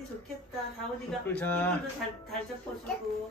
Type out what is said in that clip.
좋겠다. 다운이가 이불 자. 이불도 잘 덮어주고.